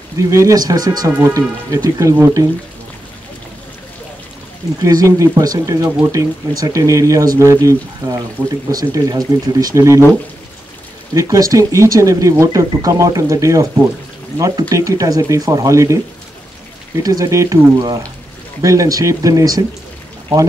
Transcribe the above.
The various facets of voting, ethical voting, increasing the percentage of voting in certain areas where the voting percentage has been traditionally low, requesting each and every voter to come out on the day of poll, not to take it as a day for holiday. It is a day to build and shape the nation.